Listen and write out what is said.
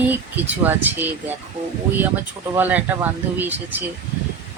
কিছু আছে দেখো। ওই আমার ছোটোবেলার একটা বান্ধবী এসেছে।